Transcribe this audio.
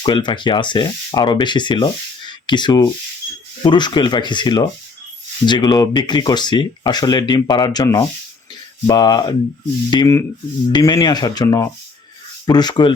কোয়েল পাখি আছে, আরও বেশি ছিল। কিছু পুরুষ কোয়েল পাখি ছিল যেগুলো বিক্রি করছি। আসলে ডিম পাড়ার জন্য বা ডিমে নিয়ে আসার জন্য পুরুষ কোয়েল।